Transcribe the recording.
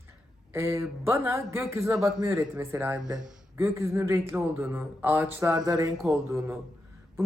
Bana gökyüzüne bakmayı öğretti mesela Emre. Gökyüzünün renkli olduğunu, ağaçlarda renk olduğunu.